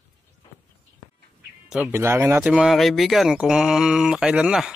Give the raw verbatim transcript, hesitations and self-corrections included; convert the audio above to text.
So, bilangin natin mga kaibigan kung nakailan na.